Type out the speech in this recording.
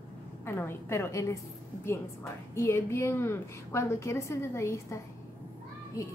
Annoying, pero él es bien smart. Y es bien, cuando quiere ser detallista, y